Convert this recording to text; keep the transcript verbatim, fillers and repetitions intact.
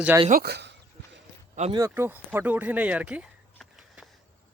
যাই হোক, আমিও একটু ফটো উঠে নেই আর কি।